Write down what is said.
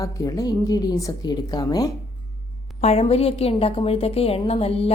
ബാക്കിയുള്ള ഇൻഗ്രീഡിയൻസ് ഒക്കെ എടുക്കാമേ. പഴംപൊരിയൊക്കെ ഉണ്ടാക്കുമ്പോഴത്തേക്ക് എണ്ണ നല്ല